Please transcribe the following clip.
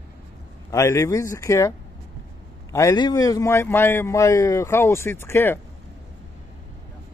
I live is here. I live in my house, it's here.